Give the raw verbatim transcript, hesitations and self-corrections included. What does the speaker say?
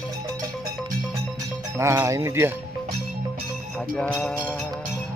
Nah, ini dia. Ada.